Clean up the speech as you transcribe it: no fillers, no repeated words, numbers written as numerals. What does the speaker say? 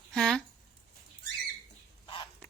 ฮะ